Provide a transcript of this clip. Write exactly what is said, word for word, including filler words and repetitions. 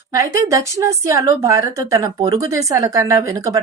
అయితే దక్షిణాసియాలో భారత్ తన పొరుగు దేశాల కన్నా వెనుకబ.